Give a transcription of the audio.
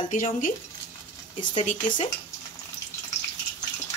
डालती जाऊंगी इस तरीके से।